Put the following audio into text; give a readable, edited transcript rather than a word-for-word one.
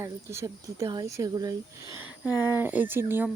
আরও কী সব দিতে হয় সেগুলোই। এই যে নিয়ম।